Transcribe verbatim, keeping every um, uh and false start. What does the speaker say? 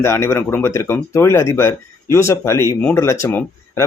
அனைவரும் குடும்பத்திற்கும் தொழிலதிபர் யூசப் அலி மூன்று லட்சமும்.